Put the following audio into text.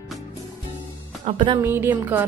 அப்போ தான் மீடியம் காரம்.